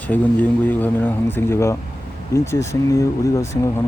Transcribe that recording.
최근 연구에 의하면 항생제가 인체 생리에 우리가 생각하는